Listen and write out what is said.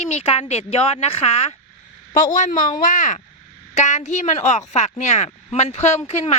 มีการเด็ดยอดนะคะ ป้าอ้วนมองว่าการที่มันออกฝักเนี่ยมันเพิ่มขึ้นมา